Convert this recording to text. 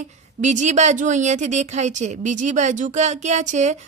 બીજી બાજુ અહીંયાથી દેખાય છે. બીજી બાજુ ક્યાં છે?